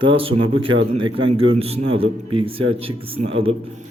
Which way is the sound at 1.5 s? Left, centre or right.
Right.